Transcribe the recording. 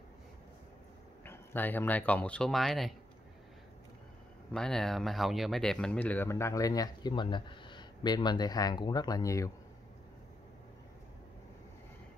Đây, hôm nay còn một số máy này. Máy này mà hầu như máy đẹp mình mới lựa mình đăng lên nha, chứ mình bên mình thì hàng cũng rất là nhiều.